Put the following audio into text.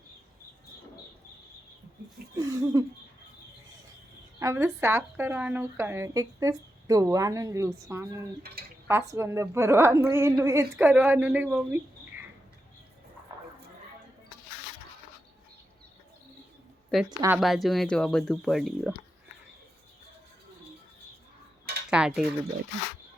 આ બધું સાફ કરવાનું, એક તો ધોવાનું ને લૂસવાનું, પાછું અંદર ભરવાનું, એનું એ જ કરવાનું નહીં મમ્મી. તો આ બાજુ એ જોવા બધું પડ્યું, કાઢેલું બધું.